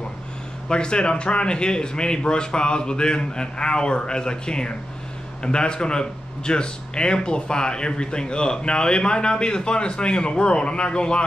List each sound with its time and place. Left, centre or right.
0.7 s speech: left